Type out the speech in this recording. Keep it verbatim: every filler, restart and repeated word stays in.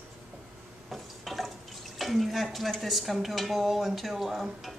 And you have to let this come to a boil until um,